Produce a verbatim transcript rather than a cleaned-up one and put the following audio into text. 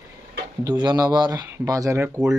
দুজন আবার বাজারে কোল্ড।